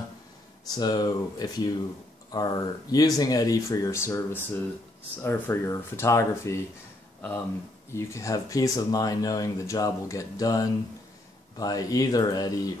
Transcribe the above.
So if you are using Eddie for your services or for your photography, you can have peace of mind knowing the job will get done by either Eddie